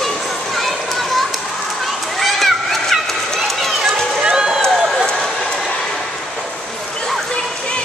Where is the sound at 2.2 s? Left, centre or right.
Centre.